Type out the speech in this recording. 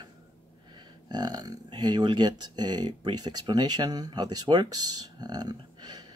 And here you will get a brief explanation how this works, and